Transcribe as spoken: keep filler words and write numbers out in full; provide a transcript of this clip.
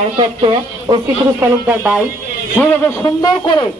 ভারপ্রাপ্ত ওসি ফিরোজ তালুকদার ভাই যেভাবে সুন্দর করে।